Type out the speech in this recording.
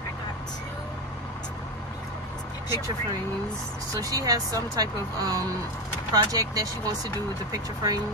I got two picture frames. So she has some type of project that she wants to do with the picture frame.